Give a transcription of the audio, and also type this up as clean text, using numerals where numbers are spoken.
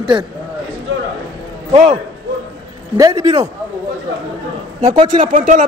Oh, ndeni bino nakoti na pontola.